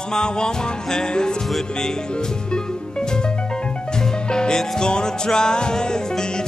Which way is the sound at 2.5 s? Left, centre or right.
Left.